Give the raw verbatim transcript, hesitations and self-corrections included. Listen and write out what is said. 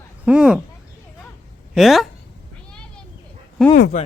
હું હે હું પણ.